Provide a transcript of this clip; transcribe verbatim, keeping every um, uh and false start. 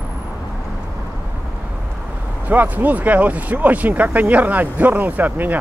Чувак с музыкой очень, очень как-то нервно отдернулся от меня.